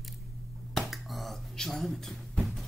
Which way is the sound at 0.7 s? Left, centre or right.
Centre.